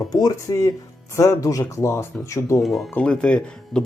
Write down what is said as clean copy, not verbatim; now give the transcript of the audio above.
Пропорції. Це дуже класно, чудово. Коли ти